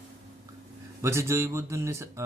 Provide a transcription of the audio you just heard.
বলছে জৈবুদ্দিন।